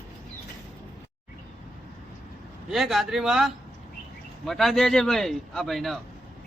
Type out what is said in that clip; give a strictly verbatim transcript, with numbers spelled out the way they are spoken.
એ ગાદરીમાં મટા દેજે ભાઈ આ ભાઈને.